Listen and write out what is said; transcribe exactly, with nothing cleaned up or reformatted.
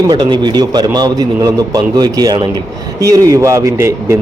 പെട്ടെന്ന് ഈ വീഡിയോ പരമാവധി നിങ്ങളൊന്ന് പങ്കുവയ്ക്കുകയാണെങ്കിൽ ഈ ഒരു യുവാവിന്റെ.